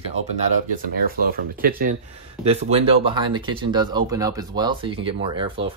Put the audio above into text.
You can open that up, get some airflow from the kitchen. This window behind the kitchen does open up as well, so you can get more airflow.